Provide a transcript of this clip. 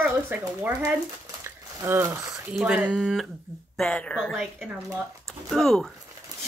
It looks like a warhead. Ugh, even better. But like in a lot. Ooh.